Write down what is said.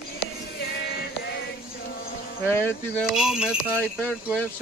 Έτι δεόμεθα υπέρ του.